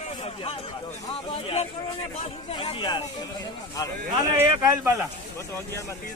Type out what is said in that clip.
અને એક હાલ બાલા. 211માં.